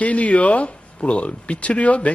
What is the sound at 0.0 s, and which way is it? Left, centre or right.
Speech, left.